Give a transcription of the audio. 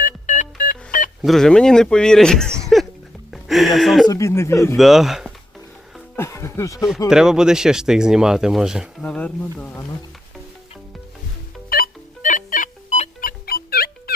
Друже, мені не повірять. Я сам собі не вірю. Да. Треба буде ще штик знімати, може. Наверно, да. А ну.